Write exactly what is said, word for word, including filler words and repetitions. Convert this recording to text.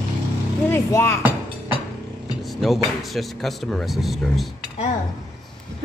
Who is that? It's nobody. It's just customer registers. Oh.